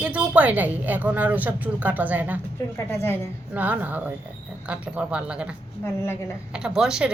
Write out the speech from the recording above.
কিন্তু উপায় নাই, এখন আর ওইসব চুল কাটা যায় না। চুল কাটা যায় না। না না, কাটলে পর ভালো লাগে না। ভালো লাগে না। একটা বয়সের।